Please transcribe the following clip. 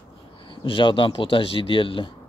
Jardin potager ديال.